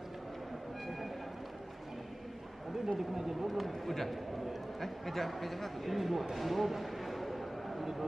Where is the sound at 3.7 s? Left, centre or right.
Centre.